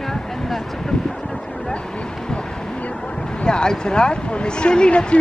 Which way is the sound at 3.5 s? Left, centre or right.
Left.